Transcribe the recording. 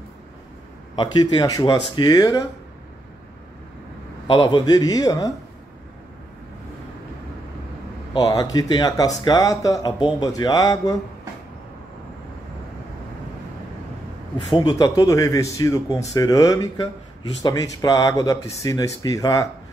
Aqui tem a churrasqueira, a lavanderia, né? Ó, aqui tem a cascata, a bomba de água. O fundo está todo revestido com cerâmica, justamente para a água da piscina espirrar.